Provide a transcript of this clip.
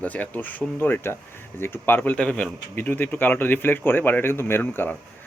আছে, এত সুন্দর এটা, যে একটু পার্পল টাইপের মেরুন, ভিডিওতে একটু কালারটা রিফ্লেক্ট করে, বাট এটা কিন্তু মেরুন কালার।